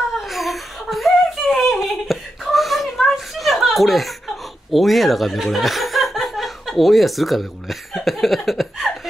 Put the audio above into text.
Amazing! こんなに真っ白。これオンエアだからね、これ。オンエアするからね、これ。